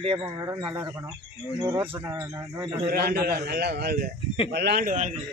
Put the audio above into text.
Madam நல்லா இருக்கணும். 100 வருஷம் நோய் நொடி நல்லா வாழ்க, பல்லாண்டு வாழ்க.